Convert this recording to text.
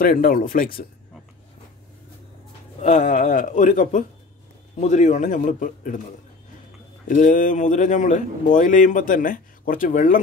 അത്രേ ഉണ്ടാവുള്ളൂ ഫ്ലേക്സ്. ഒരു കപ്പ് മുതിരയുമാണ് നമ്മളിപ്പോൾ ഇടുന്നത്. ഇത് മുതിര നമ്മൾ ബോയിൽ ചെയ്യുമ്പോൾ തന്നെ കുറച്ച് വെള്ളം.